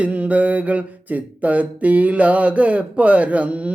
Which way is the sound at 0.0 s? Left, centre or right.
Right.